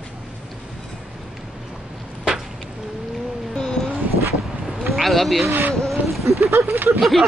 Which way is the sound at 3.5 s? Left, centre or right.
Centre.